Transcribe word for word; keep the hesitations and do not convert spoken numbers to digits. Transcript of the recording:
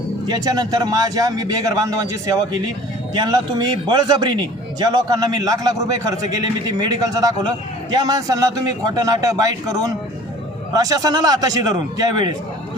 त्याच्यानंतर माझ्या मी बेघर बांधवांची सेवा केली. त्यांना तुम्ही बळजबरीने, ज्या लोकांना मी लाख लाख रुपये खर्च केले, मी ते मेडिकलचं दाखवलं, त्या माणसांना तुम्ही खोटं नाटं बाईट करून प्रशासनाला हाताशी धरून त्यावेळेस.